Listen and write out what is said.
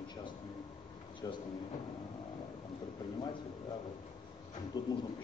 Частные там, предприниматели, да, вот. Но тут нужно.